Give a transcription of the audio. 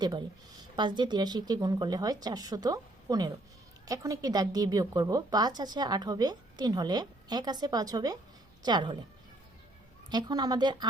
পারি। 5 দিয়ে 83কে গুণ করলে হয় 415। এখন একটি দাগ দিয়ে বিয়োগ করব। 5 আছে 8 হবে 3 হলে, 1 আছে 5 হবে 4 হলে। এখন আমাদের।